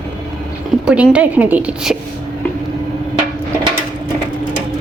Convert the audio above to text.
পুডিংটা এখানে দিয়ে দিচ্ছি।